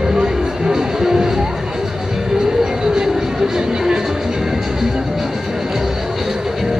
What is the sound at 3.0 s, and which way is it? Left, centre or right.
Music, centre.